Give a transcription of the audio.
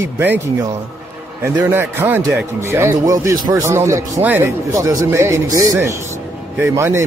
Banking on, and they're not contacting me. I'm the wealthiest person on the planet. This doesn't make any sense. Okay, my name